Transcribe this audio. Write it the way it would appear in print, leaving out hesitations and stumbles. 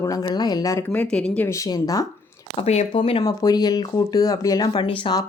குணங்கள்லாம் எல்லாருக்குமே தெரிஞ்ச விஷயந்தான். அப்போ எப்போவுமே நம்ம பொரியல், கூட்டு அப்படியெல்லாம் பண்ணி.